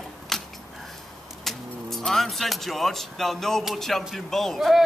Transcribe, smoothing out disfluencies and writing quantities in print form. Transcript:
I'm St. George, thou noble champion bold.